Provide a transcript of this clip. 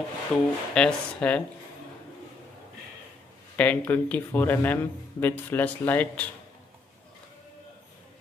2S है, 1024 mm with flash light.